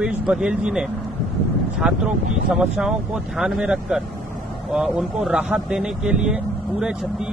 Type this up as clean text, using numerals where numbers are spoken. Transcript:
भूपेश बघेल जी ने छात्रों की समस्याओं को ध्यान में रखकर उनको राहत देने के लिए पूरे